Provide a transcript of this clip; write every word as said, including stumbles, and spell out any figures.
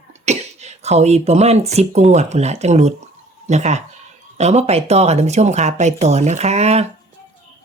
เขาอีกประมาณสิบกว่างวดพุ่นละจังหลุดนะคะ เอามาไปต่อกันท่านผู้ชมค่ะไปต่อนะคะ